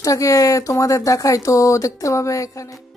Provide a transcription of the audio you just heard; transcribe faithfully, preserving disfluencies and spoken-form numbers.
টাকে তোমাদের দেখাই, তো দেখতে পাবে এখানে।